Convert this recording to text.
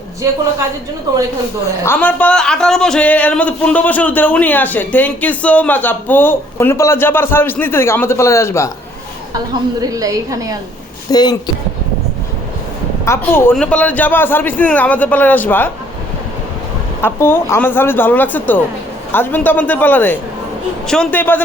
যে কোনো কাজের জন্য তোমার এখানে দৌড়ায়। আমার পার্লার 18 বছর, এর মধ্যে 15 বছর ধরে উনি আসে। Thank you so much আপু। অন্য পার্লার যাবার সার্ভিস নিতে থেকে আমাদের পার্লারে আসবা। আলহামদুলিল্লাহ, এখানে আসবো। Thank you আপু। অন্য পার্লারে যাবা সার্ভিস নিতে আমাদের পার্লারে আসবা। আপু, আমাদের সার্ভিস ভালো লাগছে তো? আসবেন তো আমাদের পার্লারে? শুনতেই পাচ্ছেন।